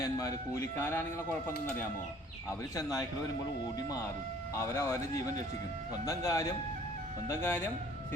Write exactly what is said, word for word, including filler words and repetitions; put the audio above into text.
കൂലിക്കാരാണെങ്കിൽ കുഴപ്പമെന്തെന്നറിയാമോ? അവർ ചെന്നായ്ക്കൾ വരുമ്പോൾ ഓടി മാറും. അവരവരുടെ ജീവൻ രക്ഷിക്കും. സ്വന്തം കാര്യം സ്വന്തം കാര്യം.